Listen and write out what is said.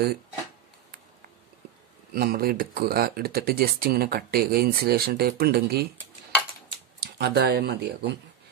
നമ്മൾ എടുക്കുക, എടുത്തിട്ട് ജസ്റ്റ് ഇങ്ങനെ കട്ട് ചെയ്യുക. ഇൻസുലേഷൻ ടേപ്പ് ഉണ്ടെങ്കിൽ അതായ മതിയാകും.